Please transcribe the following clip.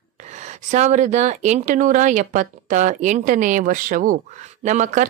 1878ನೇ ವರ್ಷವು ನಮ್ಮ.